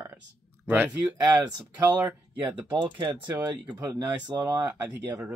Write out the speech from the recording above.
Right. But if you added some color, you add the bulkhead to it, you can put a nice load on it. I think you have a